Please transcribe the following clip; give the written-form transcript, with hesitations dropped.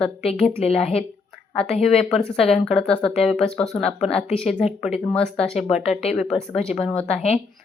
ते घेतलेले आहेत. आता हे वेपर्स सगळ्यांकडेच असतात. त्या वेपर्सपासून आपण अतिशय झटपटीत मस्त असे बटाटे वेपर्स भजी बनवत आहे.